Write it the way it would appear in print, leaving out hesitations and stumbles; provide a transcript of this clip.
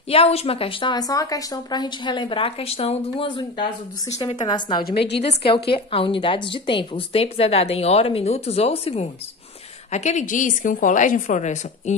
E a última questão é só uma questão para a gente relembrar a questão de umas unidades do Sistema Internacional de Medidas, que é o quê? A unidades de tempo. Os tempos é dado em hora, minutos ou segundos. Aqui ele diz que um colégio em Florença,